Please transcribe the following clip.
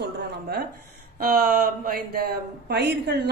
சொல்கிறோம் நம்ம. இந்த பயிர்கள்லாம்.